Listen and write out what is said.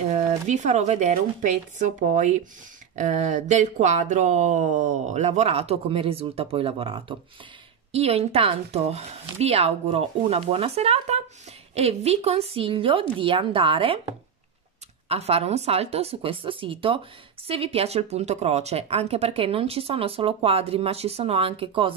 Vi farò vedere un pezzo poi del quadro lavorato, come risulta poi lavorato. Io intanto vi auguro una buona serata e vi consiglio di andare a fare un salto su questo sito se vi piace il punto croce, anche perché non ci sono solo quadri, ma ci sono anche cose.